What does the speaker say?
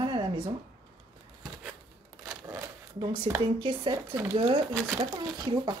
À la maison. Donc c'était une caissette de, je ne sais pas combien de kilos par